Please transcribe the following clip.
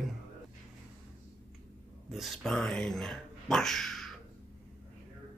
The spine. Whoosh.